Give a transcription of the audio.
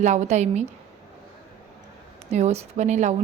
लावत आहे मी. व्यवस्थितपणे लावून.